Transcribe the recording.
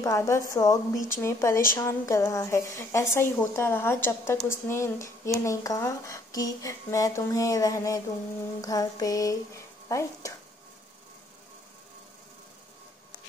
बार बार frog बीच में परेशान कर रहा है। ऐसा ही होता रहा जब तक उसने ये नहीं कहा कि मैं तुम्हें रहने दूँ घर पे, राइट।